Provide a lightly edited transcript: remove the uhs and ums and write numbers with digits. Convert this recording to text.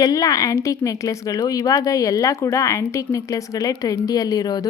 ಎಲ್ಲ ಆ್ಯಂಟಿಕ್ ನೆಕ್ಲೆಸ್ಗಳು. ಇವಾಗ ಎಲ್ಲ ಕೂಡ ಆ್ಯಂಟಿಕ್ ನೆಕ್ಲೆಸ್ಗಳೇ ಟ್ರೆಂಡಿಯಲ್ಲಿರೋದು.